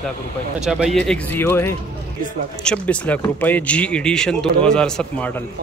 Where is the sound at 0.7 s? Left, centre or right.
Centre.